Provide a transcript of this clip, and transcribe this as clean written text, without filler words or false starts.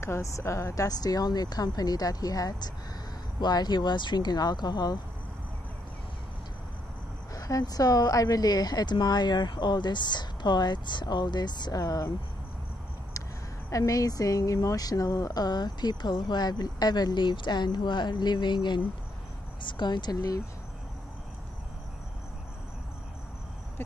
Because that's the only company that he had while he was drinking alcohol. And so I really admire all these poets, all these amazing emotional people who have ever lived and who are living and is going to live.